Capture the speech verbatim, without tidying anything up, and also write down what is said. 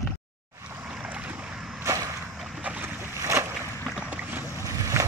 (no speech)